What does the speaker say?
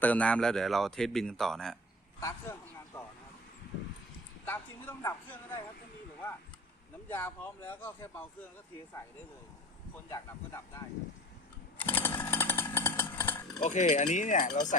เติมน้ำแล้วเดี๋ยวเรา test บินกันต่อนะฮะตามเครื่องทำงานต่อนะครับ ตามจริงไม่ต้องดับเครื่องก็ได้ครับถ้ามีแบบว่า น้ำยาพร้อมแล้วก็แค่เบาเครื่องก็เทใส่ได้เลย คนอยากดับก็ดับได้ครับ โอเค อันนี้เนี่ยเราใส่